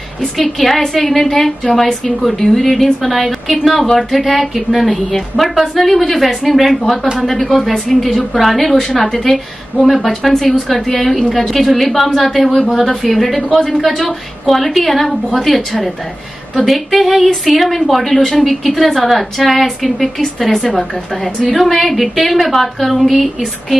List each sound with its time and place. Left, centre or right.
0.2 s a woman's voice: centre